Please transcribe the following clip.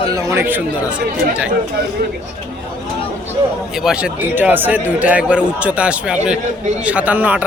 অনেক সুন্দর আছে তিনটাই। এ পাশে দুইটা আছে, দুইটা একবারে উচ্চতা আসবে আপনার 57-58।